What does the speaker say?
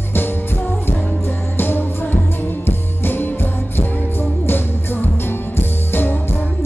เพราะมันแต่โลไฟ ในบาดแผลของวันก่อน